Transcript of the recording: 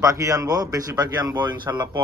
পাখি আনবো, বেশি পাখি আনবো ইনশাল্লাহ।